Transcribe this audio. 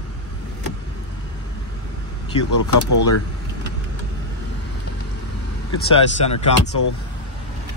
Cute little cup holder. Good size center console.